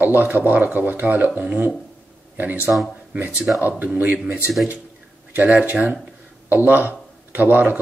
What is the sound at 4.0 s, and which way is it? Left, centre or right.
Speech, right.